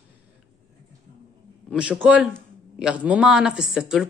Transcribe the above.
Mhux ukoll jaħdmu magħna fis-settur.